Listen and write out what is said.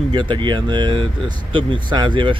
Rengeteg ilyen, ez több mint 100 éves.